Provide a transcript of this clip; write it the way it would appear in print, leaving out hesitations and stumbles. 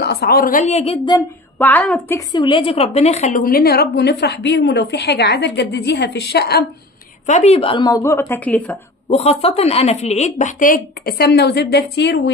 الأسعار غالية جدا، وعلى ما بتكسي ولادك ربنا يخليهم لنا يا رب ونفرح بيهم، ولو في حاجة عايزه تجدديها في الشقة فبيبقى الموضوع تكلفة. وخاصة أنا في العيد بحتاج سمنه وزبده كتير.